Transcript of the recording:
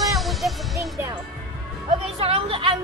With different things now. Okay, so I'm